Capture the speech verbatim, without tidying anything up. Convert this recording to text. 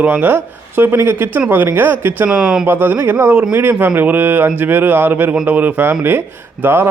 வருவாங்க. ஸோ இப்போ நீங்கள் கிச்சன் பார்க்குறீங்க. கிச்சனை பார்த்தாச்சுன்னா எல்லாம் ஒரு மீடியம் ஃபேமிலி, ஒரு அஞ்சு பேர் ஆறு பேர் கொண்ட ஒரு ஃபேமிலி தாரா.